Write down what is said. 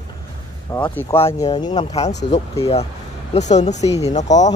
Đó, thì qua những năm tháng sử dụng thì nước sơn nước xi thì nó có.